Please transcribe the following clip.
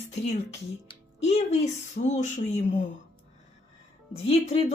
Стрілки і висушуємо. 2-3.